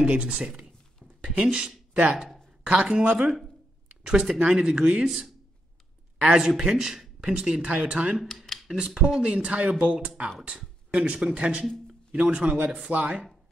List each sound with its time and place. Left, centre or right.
0.0 s speech: right
0.3 s speech: centre
2.0 s speech: centre
2.6 s speech: centre
5.0 s speech: centre; by 11.6 s right
11.6 s a sound: centre
12.1 s speech: right